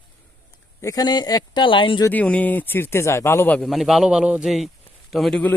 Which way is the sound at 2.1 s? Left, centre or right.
Left.